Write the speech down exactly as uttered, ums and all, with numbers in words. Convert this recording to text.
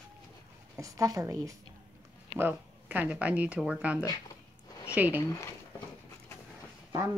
Mephistopheles. Well, kind of. I need to work on the shading.